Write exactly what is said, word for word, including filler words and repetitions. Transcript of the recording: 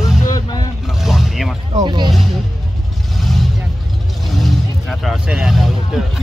Good, man. I'm not blocking you, am I? Oh, no. After I said that, I looked up.